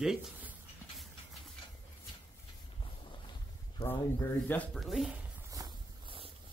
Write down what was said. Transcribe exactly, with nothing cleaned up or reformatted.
Gate. Trying very desperately.